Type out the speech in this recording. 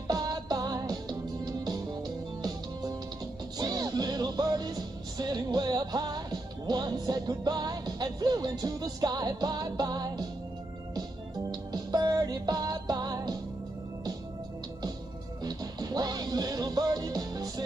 Bye bye. Two little birdies sitting way up high. One said goodbye and flew into the sky. Bye bye. Birdie, bye bye. One little birdie.